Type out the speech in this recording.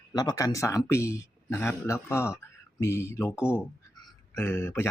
รับประกัน 3 ปีนะครับ แล้วก็มีโลโก้ ประหยัด